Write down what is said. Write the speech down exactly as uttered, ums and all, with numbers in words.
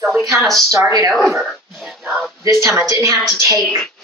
So we kind of started over. And, um, this time I didn't have to take